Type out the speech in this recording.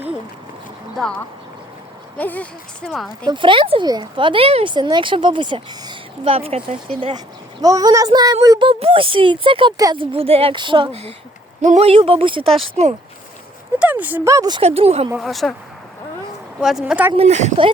Да. Ми ж їх знімали. Ну, в принципі, подивимося, ну якщо бабуся, бабка та піде. Бо вона знає мою бабусю, і це капець буде, якщо. Ну, мою бабусю та ж, ну. Ну там ж бабушка друга мого, що. От, а так ми.